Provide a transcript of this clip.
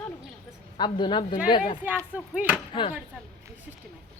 चालू होईना तसं. अब्दून अब्दून बेजार. ज्यावेळेस हे असं होईल तेव्हा गाडी चालू, ही सिस्टीम आहे.